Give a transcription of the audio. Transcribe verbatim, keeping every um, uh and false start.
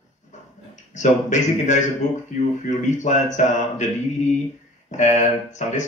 So basically there is a book, few, few leaflets, uh, the D V D, and some discs.